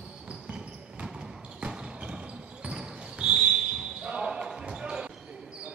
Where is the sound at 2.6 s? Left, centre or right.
Centre.